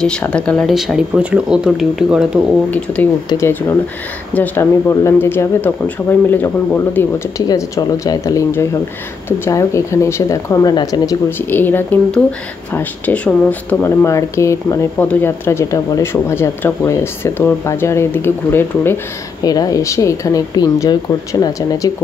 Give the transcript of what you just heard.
যে সাদা কালারের শাড়ি পরেছিল, ও তো ডিউটি করে, তো ও কিছুতেই উঠতে চাইছিল না। জাস্ট আমি বললাম যে যাবে, তখন সবাই মিলে যখন বললো, দিয়ে বলছে ঠিক আছে চলো যাই, তাহলে এনজয় হবে। তো যাই হোক, এখানে এসে দেখো আমরা নাচানাচি করেছি। এরা কিন্তু ফার্স্টে সমস্ত মানে মার্কেট মানে পদযাত্রা যেটা বলে শোভাযাত্রা করে এসছে। তো বাজার এদিকে ঘুরে টুরে এরা এসে এখানে একটু এনজয় করছে, নাচানাচি।